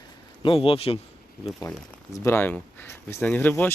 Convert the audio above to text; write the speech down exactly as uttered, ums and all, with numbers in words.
Ну, в общем, ви поняли. Збираємо весняні грибочки.